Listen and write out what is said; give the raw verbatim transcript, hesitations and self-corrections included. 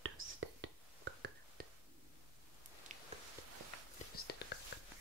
Toasted coconut. Toasted coconut.